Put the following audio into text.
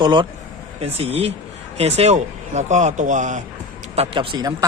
ตัวรถเป็นสี hazel แล้วก็ตัว ตัดกับสีน้ำตาล